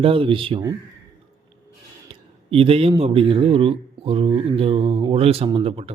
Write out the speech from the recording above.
ரெண்டாவது விஷயம், இதயம் அப்படிங்கிறது ஒரு ஒரு இந்த உடல் சம்மந்தப்பட்ட.